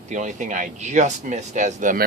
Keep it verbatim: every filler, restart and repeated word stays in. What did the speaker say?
The only thing I just missed as the